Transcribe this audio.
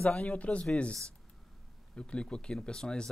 Em outras vezes. Eu clico aqui no personalizar.